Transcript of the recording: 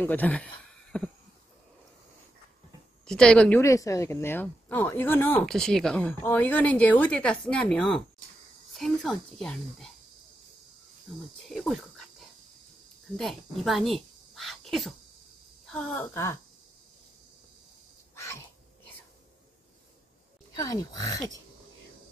거잖아요. 진짜 이건 요리에 써야겠네요. 이거는 지식이가. 이거는 이제 어디에다 쓰냐면 생선찌개 하는데 너무 최고일 것 같아요. 근데 입안이 막 계속 혀가 화해. 계속 혀 안이 화하지.